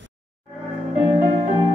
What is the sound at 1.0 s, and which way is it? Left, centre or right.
Music, right.